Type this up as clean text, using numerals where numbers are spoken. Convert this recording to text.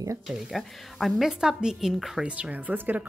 There you go. I messed up the increased rounds. Let's get a